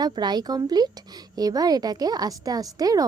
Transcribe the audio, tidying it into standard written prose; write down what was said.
প্রায় কমপ্লিট। এবার এটাকে আস্তে আস্তে।